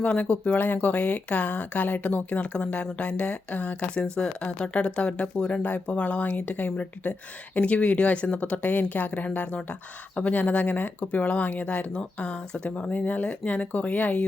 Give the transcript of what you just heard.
പറഞ്ഞ കുപ്പിവള ഞാൻ കുറേ കാലമായിട്ട് നോക്കി നടക്കുന്നുണ്ടായിരുന്നു കേട്ടോ. എന്റെ കസിൻസ് തൊട്ടടുത്ത് അവരുടെ പൂരം ഉണ്ടായപ്പോൾ വള വാങ്ങിയിട്ട് കൈമിലിട്ടിട്ട് എനിക്ക് വീഡിയോ അയച്ചു തന്നപ്പോൾ തൊട്ടേ എനിക്ക് ആഗ്രഹം ഉണ്ടായിരുന്നു കേട്ടോ. അപ്പോൾ ഞാനതങ്ങനെ കുപ്പിവള വാങ്ങിയതായിരുന്നു. സത്യം പറഞ്ഞു കഴിഞ്ഞാൽ ഞാൻ കുറേ ആയി.